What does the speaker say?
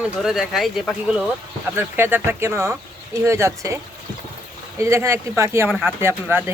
আমি ধরে দেখাই যে পাখিগুলো আপনার ফেদারটা কেন ই হয়ে যাচ্ছে। এই যে দেখেন একটি পাখি আমার হাতে, আপনারা।